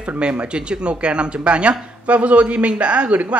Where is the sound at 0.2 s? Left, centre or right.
Right.